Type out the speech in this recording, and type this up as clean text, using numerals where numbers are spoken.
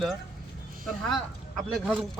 तर हा आपल्या घरात.